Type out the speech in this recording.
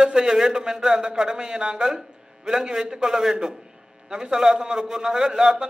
செய்ய வேண்டும் என்ற அந்த கடமையை நாங்கள் விளங்கி வைத்துக் கொள்ள வேண்டும். நபி ஸல்லல்லாஹு அலைஹி வஸல்லம் கூறினார்கள், லா.